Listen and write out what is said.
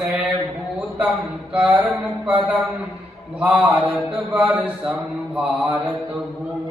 भूतं कर्म पदम भारतवर्षं भारत।